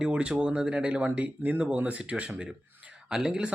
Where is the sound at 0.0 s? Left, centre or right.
Centre.